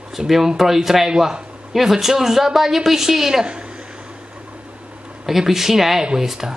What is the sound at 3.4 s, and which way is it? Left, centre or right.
Speech, right.